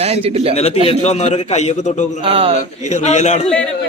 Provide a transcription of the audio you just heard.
ഇന്നലെ തിയേറ്ററിൽ വന്നവരൊക്കെ കൈയൊക്കെ തൊട്ട് നോക്കുന്നുണ്ട്, ഇത് റിയൽ ആണ്.